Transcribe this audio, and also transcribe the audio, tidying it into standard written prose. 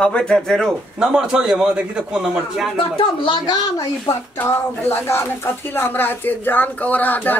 अबैत हेतै रो। नंबर छौ ये देखी तऽ कोन नंबर छै। बटम लगा न, ई बटम लगा न, कथी ला हमरा एते जान के ओरा।